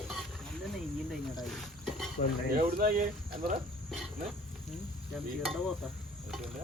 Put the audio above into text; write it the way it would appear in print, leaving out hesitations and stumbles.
നല്ല നെയ്യുണ്ട് അതിനടാ. എവിടുന്നാ അൻവറ? ജംഷീറിന്റെ പോത്താ.